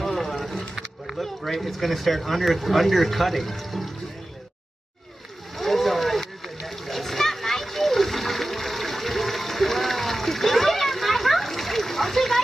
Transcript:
But look, right, it's going to start undercutting. That's all right. It's not my tree. Is it at my house? I'll take.